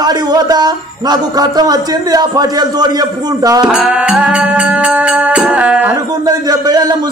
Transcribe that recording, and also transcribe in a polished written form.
ఆడి పోతా, నాకు కట్టం వచ్చింది, ఆ పటేల్ తోటి చెప్పుకుంటా అనుకున్నది. 70 ఏళ్ళ.